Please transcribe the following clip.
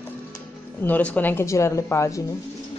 Non riesco neanche a girare le pagine.